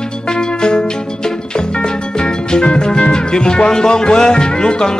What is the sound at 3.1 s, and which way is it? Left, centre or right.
Speech, centre.